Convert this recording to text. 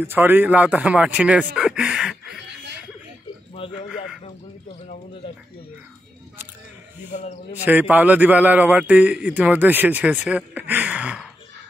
Sorry, Lautaro Martinez. সেই Paulo দিবালার ওভারটি ইতিমধ্যে শেষ হয়েছে।